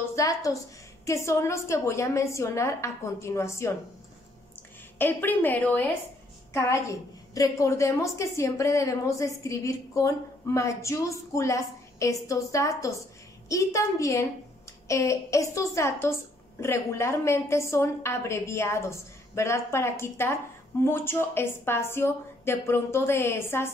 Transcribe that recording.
Datos, que son los que voy a mencionar a continuación. El primero es calle. Recordemos que siempre debemos de escribir con mayúsculas estos datos y también estos datos regularmente son abreviados, ¿verdad? Para quitar mucho espacio de pronto de esas.